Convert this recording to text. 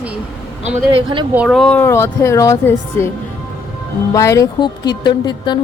আমাদের এখানে বড় রথ এসছে, বাইরে খুব কীর্তন টির্তন।